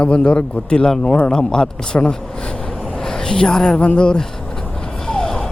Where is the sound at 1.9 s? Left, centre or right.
Left.